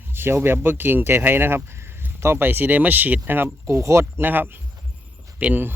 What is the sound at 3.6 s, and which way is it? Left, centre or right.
Speech, right.